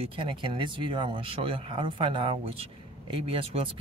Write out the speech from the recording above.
Mechanic. In this video I'm going to show you how to find out which ABS wheel speed.